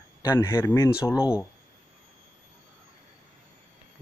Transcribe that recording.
Dan Hermin Solo.